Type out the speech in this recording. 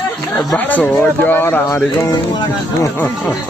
¿Qué pasó? Llora, maricón.